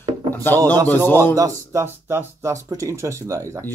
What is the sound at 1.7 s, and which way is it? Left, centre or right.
Speech, right.